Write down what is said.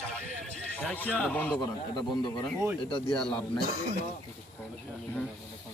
এটা বন্ধ করেন, এটা বন্ধ করেন, এটা দিয়া লাভ নাই।